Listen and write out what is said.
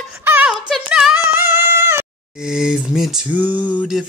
Out tonight. Gave me two different.